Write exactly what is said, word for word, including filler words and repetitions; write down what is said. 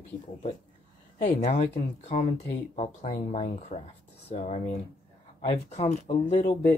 People, but hey, now I can commentate while playing Minecraft. So, I mean, I've come a little bit.